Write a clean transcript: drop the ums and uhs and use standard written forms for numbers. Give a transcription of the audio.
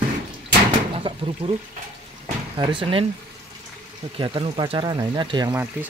Agak buru-buru. Hari Senin kegiatan upacara. Nah, ini ada yang mati.